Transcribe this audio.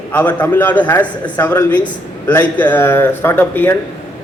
Our Tamil Nadu has several wings like Startup TN,